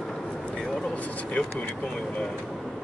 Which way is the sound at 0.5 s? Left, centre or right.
Centre.